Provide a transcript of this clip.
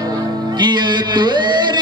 कि तोरी।